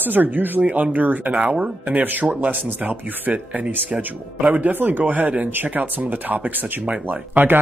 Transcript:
Classes are usually under an hour, and they have short lessons to help you fit any schedule. But I would definitely go ahead and check out some of the topics that you might like. All right, guys.